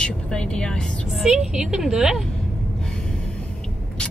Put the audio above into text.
Stupid idea, I swear. See, you can do it.